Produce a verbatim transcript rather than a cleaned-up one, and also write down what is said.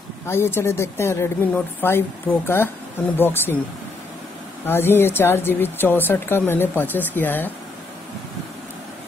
आइए चले देखते हैं Redmi Note five Pro का अनबॉक्सिंग। आज ही ये चार जी बी चौंसठ का मैंने परचेस किया है।